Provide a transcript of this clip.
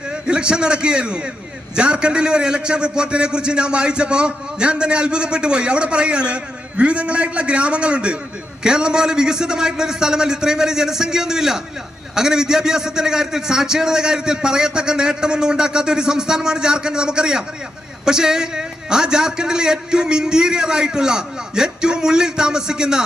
Election നടക്കുകയായിരുന്നു. ജാർഖണ്ഡിലെ ഒരു ഇലക്ഷൻ റിപ്പോർട്ടിനെ കുറിച്ച് ഞാൻ വായിച്ചപ്പോ ഞാൻ തന്നെ അത്ഭുതപ്പെട്ടു പോയി. അവിടെ പറയുകയാണ്, വിവിധങ്ങളായിട്ടുള്ള ഗ്രാമങ്ങളുണ്ട്. കേരളം പോലെ വികസിതമായിട്ടുള്ള ഒരു സ്ഥലമല്ല, ഇത്രയും വലിയ ജനസംഖ്യയൊന്നുമില്ല. അങ്ങനെ വിദ്യാഭ്യാസത്തിന്റെ കാര്യത്തിൽ, സാക്ഷരത കാര്യത്തിൽ പറയത്തക്ക നേട്ടമൊന്നും ഉണ്ടാക്കാത്ത ഒരു സംസ്ഥാനമാണ് ജാർഖണ്ഡ്, നമുക്കറിയാം. പക്ഷേ ആ ജാർഖണ്ഡിലെ ഏറ്റവും ഇന്റീരിയർ ആയിട്ടുള്ള, ഏറ്റവും ഉള്ളിൽ താമസിക്കുന്ന